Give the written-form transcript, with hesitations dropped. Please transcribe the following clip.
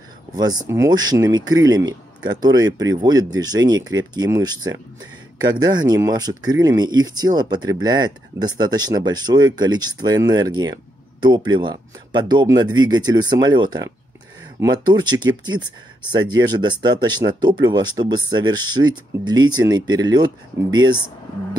Возмощенными крыльями, которые приводят в движение крепкие мышцы. Когда они машут крыльями, их тело потребляет достаточно большое количество энергии, топлива, подобно двигателю самолета. Моторчики птиц содержат достаточно топлива, чтобы совершить длительный перелет без